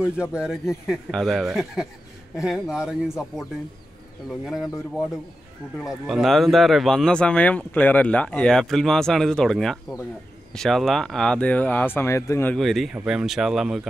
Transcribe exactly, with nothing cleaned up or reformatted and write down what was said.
ചോദിച്ചാൽ പേരയ്ക്ക് അതെ അതെ നാരങ്ങയും സപ്പോർട്ടയും ഉള്ളൂ. ഇങ്ങനെ കണ്ട ഒരുപാട് ഫ്രൂട്ടുകൾ. അതുപോലെ ഒന്നാമത് എന്താ പറയുക, വന്ന സമയം ക്ലിയർ അല്ല. ഏപ്രിൽ മാസമാണ് ഇത് തുടങ്ങുക. തുടങ്ങുക. ഇൻഷാല്ല ആ ആ സമയത്ത് നിങ്ങൾക്ക് വരി. അപ്പോൾ ഇൻഷാല്ല നമുക്ക്.